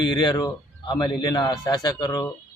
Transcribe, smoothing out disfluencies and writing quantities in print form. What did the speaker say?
ಹಿರಿಯರು, ಆಮೇಲೆ ಇಲ್ಲಿನ ಶಾಸಕರು.